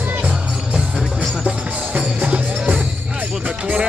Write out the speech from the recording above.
Hare Krishna.